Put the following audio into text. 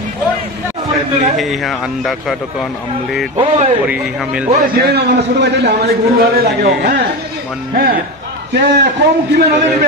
Side में है यहाँ अंडा का दुकान, ऑमलेट, पकौड़ी यहाँ मिल जाएगा। मंदिर।